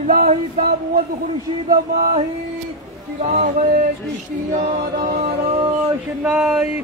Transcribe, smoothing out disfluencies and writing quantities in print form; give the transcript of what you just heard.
इलाही तब खुर्शीद माही चिराग़ चिश्तियां रा रोशनाई।